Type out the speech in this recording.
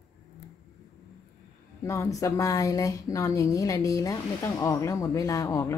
นอนสบายเลย นอนอย่างนี้แหละดีแล้ว ไม่ต้องออกแล้วหมดเวลาออกแล้ว